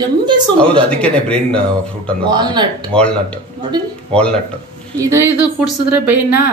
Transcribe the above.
ಹೌದು, ಅದಕ್ಕೇನೆ brain fruit ಅನ್ನೋ. ವಾಲ್ನಟ್. ವಾಲ್ನಟ್. ನೋಡಿ. ವಾಲ್ನಟ್. ಇದು ಕುಡ್ಸಿದ್ರೆ ಬ್ರೈನಾ?